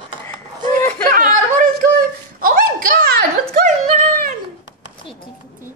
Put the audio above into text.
Oh my god, what is going? Oh my god, what's going on?